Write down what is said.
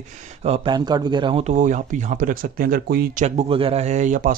Pan card वगैरह हो तो वो यहाँ पे रख सकते हैं। अगर कोई चेकबुक वगैरह है या।